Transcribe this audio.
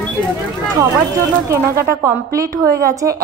সবার জন্য কেনাকাটা কমপ্লিট হয়ে গেছে।